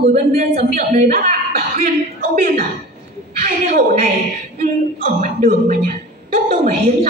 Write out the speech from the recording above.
Bùi Văn Biên sấm miệng đấy bác ạ. Bà khuyên ông Biên à? Hai cái hộ này ở mặt đường mà nhỉ, đất đâu mà hiến.